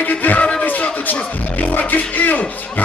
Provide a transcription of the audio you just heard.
Get down and they start to trust. Yo, I get ill.